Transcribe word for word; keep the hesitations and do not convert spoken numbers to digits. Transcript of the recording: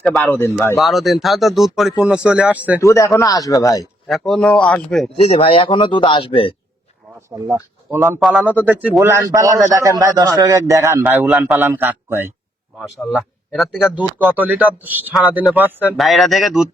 বারো দিন ভাই। বারো দিন, তাহলে তো দুধ পরিপূর্ণ চলে আসছে। দুধ এখনো আসবে ভাই। এখনো আসবে? জি জি ভাই, এখনো দুধ আসবে। মাশাআল্লাহ, ওলান পালানো তো দেখছি। উলান পালানে দেখেন ভাই, দর্শক দেখান ভাই, উলান পালান কাক কয়। মাশাআল্লাহ, এটার থেকে দুধ কত লিটার সারাদিনে পাচ্ছেন? ভাই, এটা থেকে দুধ।